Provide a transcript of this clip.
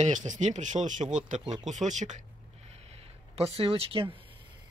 Конечно, с ним пришел еще вот такой кусочек посылочки.